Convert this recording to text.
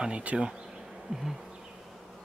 Honey too. Mm-hmm.